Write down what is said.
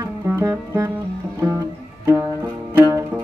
(no speech)